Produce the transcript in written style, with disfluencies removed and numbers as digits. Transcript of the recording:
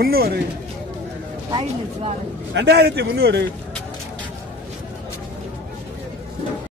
300. 2300.